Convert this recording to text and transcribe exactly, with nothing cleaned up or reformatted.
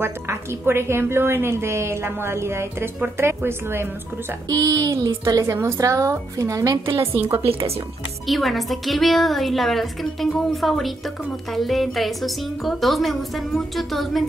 Aquí, por ejemplo, en el de la modalidad de tres por tres, pues lo hemos cruzado. Y listo, les he mostrado finalmente las cinco aplicaciones. Y bueno, hasta aquí el video de hoy. La verdad es que no tengo un favorito como tal de entre esos cinco. Todos me gustan mucho, todos me